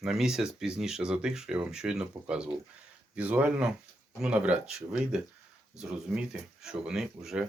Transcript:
На місяць пізніше за тих, що я вам щойно показував. Візуально, ну, навряд чи вийде зрозуміти, що вони вже.